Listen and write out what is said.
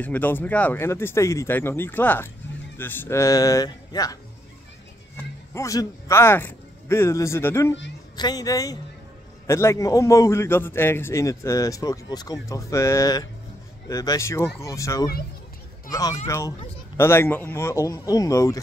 Met Danse Macabre. En dat is tegen die tijd nog niet klaar. Dus ja. Waar willen ze dat doen? Geen idee. Het lijkt me onmogelijk dat het ergens in het Sprookjesbos komt of bij Sirocco of zo. Of bij Archipel. Dat lijkt me onnodig.